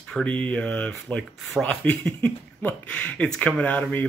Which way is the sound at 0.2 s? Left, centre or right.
Centre.